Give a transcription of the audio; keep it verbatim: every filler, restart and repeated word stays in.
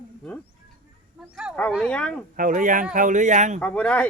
มันเข้า เข้าหรือยัง เข้าหรือยังเข้าหรือยัง เข้าบ่ได้